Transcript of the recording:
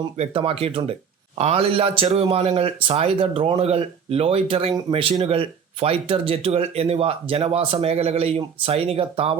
വ്യക്തമാക്കിയിട്ടുണ്ട്. ആളില്ലാ ചെറുവിമാനങ്ങൾ, സായുധ ഡ്രോണുകൾ, ലോയിറ്ററിംഗ് മെഷീനുകൾ, ഫൈറ്റർ ജെറ്റുകൾ എന്നിവ ജനവാസ മേഖലകളെയും സൈനിക